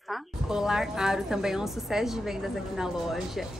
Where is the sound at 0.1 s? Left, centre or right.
Centre.